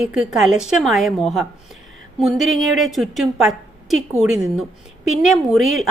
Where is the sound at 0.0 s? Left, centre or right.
Centre.